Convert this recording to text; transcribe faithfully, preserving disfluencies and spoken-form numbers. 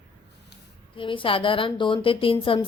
इथे मी साधारण दोन ते तीन चमचे.